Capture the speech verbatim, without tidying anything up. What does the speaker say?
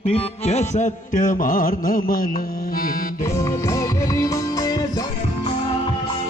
നിത്യസത്യമാർന്ന മല നിന്റെ കയറി വന്നേ.